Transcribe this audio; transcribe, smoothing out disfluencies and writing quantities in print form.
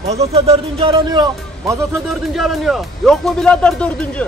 Mazota dördüncü aranıyor. Mazota dördüncü aranıyor. Yok mu birader dördüncü?